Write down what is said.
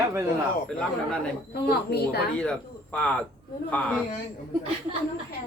เป็น เป็นร่ำแบบนั้นเลย ถั่วงอกมีจ้ะ พอดีแบบป้าผ่า นี่ไง